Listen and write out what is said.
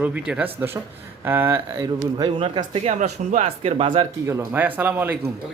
রবি traders. দর্শক, এই রবিউল ভাই, ওনার কাছ থেকে আমরা শুনবো আজকের বাজার কি গেল। ভাই আসসালামু আলাইকুম।